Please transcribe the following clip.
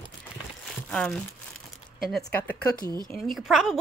And it's got the cookie, and you could probably